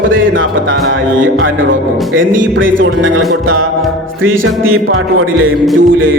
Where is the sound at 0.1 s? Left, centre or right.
Right.